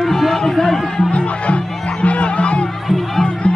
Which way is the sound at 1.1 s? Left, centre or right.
Left.